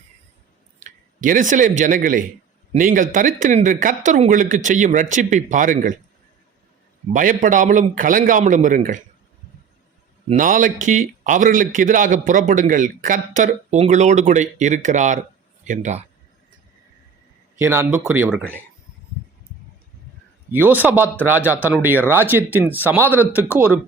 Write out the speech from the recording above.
எருசலேம் ஜனங்களே, நீங்கள் தரித்து நின்று கர்த்தர் உங்களுக்கு செய்யும் ரட்சிப்பை பாருங்கள். பயப்படாமலும் கலங்காமலும் இருங்கள். நாளைக்கு அவர்களுக்கு எதிராக புறப்படுங்கள். கர்த்தர் உங்களோடு கூட இருக்கிறார் என்றார். என் அன்புக்குரியவர்களே, யோசபாத் ராஜா தன்னுடைய ராஜ்யத்தின் சமாதானத்துக்கு ஒரு